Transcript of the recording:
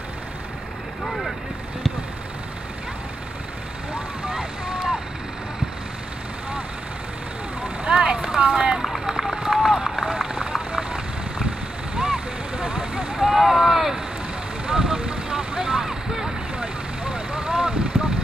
Nice, Colin.